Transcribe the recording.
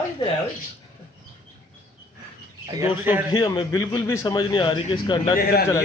दोस्तों भी हमें बिल्कुल भी समझ नहीं आ रही कि इसका अंडा किधर चला।